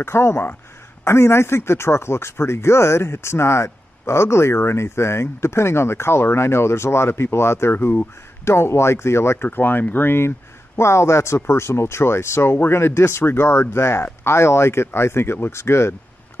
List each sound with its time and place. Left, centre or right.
0.0 s speech: left
7.7 s speech: left
8.5 s speech: left
10.8 s speech: left
15.5 s speech: left